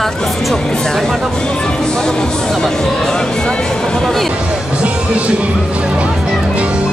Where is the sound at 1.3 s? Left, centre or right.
Centre.